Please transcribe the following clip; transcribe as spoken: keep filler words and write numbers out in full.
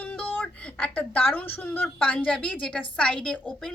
সুন্দর একটা দারুণ সুন্দর পাঞ্জাবি, যেটা সাইডে ওপেন।